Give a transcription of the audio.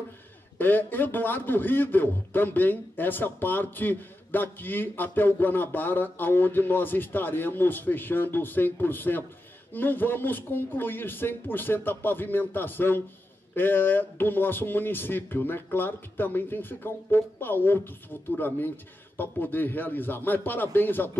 Eduardo Riedel, também essa parte daqui até o Guanabara, aonde nós estaremos fechando 100%. Não vamos concluir 100% a pavimentação do nosso município, né? Claro que também tem que ficar um pouco para outros futuramente, para poder realizar. Mas parabéns a todos.